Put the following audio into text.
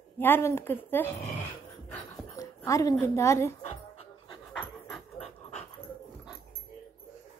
யார் வந்துக்கிறது? யார் வந்து இந்த ஆறு?